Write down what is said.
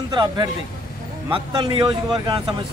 అభ్యర్థి మక్తల్ నియోజకవర్గానికి సంబంధించిన.